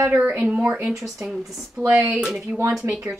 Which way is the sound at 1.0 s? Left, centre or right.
Centre.